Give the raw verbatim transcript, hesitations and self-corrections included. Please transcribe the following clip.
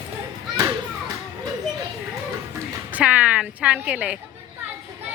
छान छान केलंय.